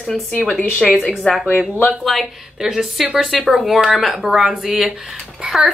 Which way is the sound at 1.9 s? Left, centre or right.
Centre.